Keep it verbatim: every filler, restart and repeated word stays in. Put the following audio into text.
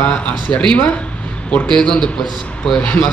Hacia arriba, porque es donde pues, pues más